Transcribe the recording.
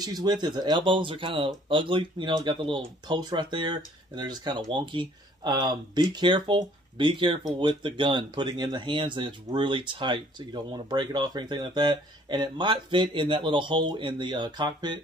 Issues with is the elbows are kind of ugly. You know, got the little post right there, and they're just kind of wonky. Be careful. Be careful with the gun, putting in the hands, and it's really tight. So you don't want to break it off or anything like that. And it might fit in that little hole in the cockpit.